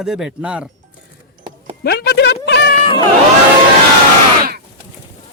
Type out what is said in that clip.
भेटणार. गणपती बाप्पा.